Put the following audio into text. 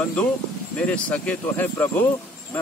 बंधु मेरे सके तो हैं प्रभु, मैं।